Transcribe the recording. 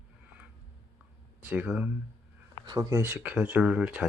지금 소개시켜줄.